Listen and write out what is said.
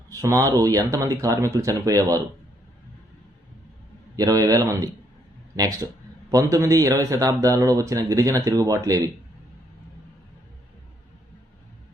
సుమారు ఎంతమంది కార్మికులు చనిపోయేవారు? 20,000 మంది. నెక్స్ట్, 19, 20 శతాబ్దాలలో వచ్చిన గిరిజన తిరుగుబాట్లేవి?